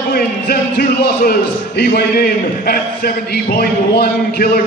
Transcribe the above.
Wins and 2 losses. He weighed in at 70.1 kilograms.